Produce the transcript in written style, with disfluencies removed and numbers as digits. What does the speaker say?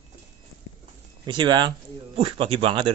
Misi, Bang. Pagi banget.